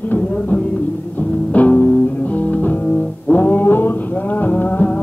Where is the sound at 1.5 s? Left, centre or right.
Left.